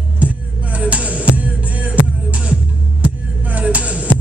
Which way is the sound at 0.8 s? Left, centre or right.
Right.